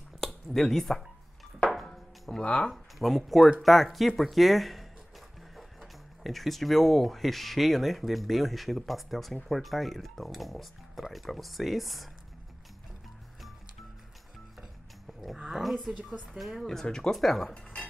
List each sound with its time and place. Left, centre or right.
0.2 s speech: centre
1.7 s music: centre
2.4 s speech: left
2.7 s speech: centre
15.5 s speech: centre
16.8 s speech: centre